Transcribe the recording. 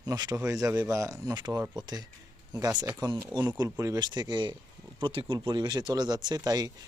নষ্ট হয়ে যাবে বা নষ্ট হওয়ার পথে। গাছ এখন অনুকূল পরিবেশ থেকে প্রতিকূল পরিবেশে চলে যাচ্ছে, তাই।